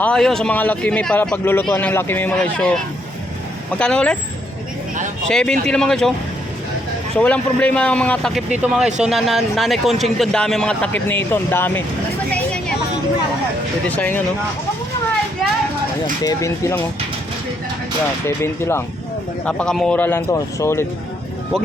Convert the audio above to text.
Ayun, sa mga Lucky Me para paglulutuan ng Lucky Me mga guys. So, magkano ulit? 70 lang mga guys, oh. So, walang problema ang mga takip dito mga guys. So, Nanay Conching to, dami mga takip nito, ang dami. Pwede sa inyo, no? Ayan, 70 lang, oh. Yeah, 70 lang. Napakamura lang to, solid. Wag.